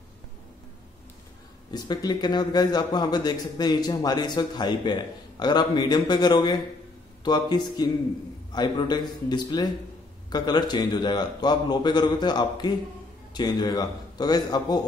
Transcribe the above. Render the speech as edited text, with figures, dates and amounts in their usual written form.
इस पर क्लिक करने के बाद गाइज आपको यहाँ पे देख सकते हैं नीचे हमारी इस वक्त हाई पे है। अगर आप मीडियम पे करोगे तो आपकी स्क्रीन आई प्रोटेक्ट डिस्प्ले का कलर चेंज हो जाएगा, तो आप लो पे करोगे तो आपकी चेंज होएगा। तो गाइज आपको।